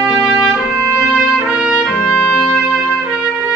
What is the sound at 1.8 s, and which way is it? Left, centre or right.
Music, centre.